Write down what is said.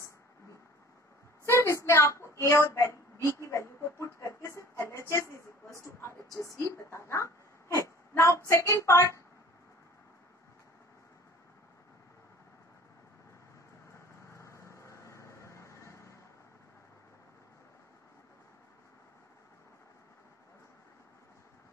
B. सिर्फ इसमें आपको a और b की वैल्यू को पुट करके सिर्फ LHS is equal to RHS ही बताना है। Now second part.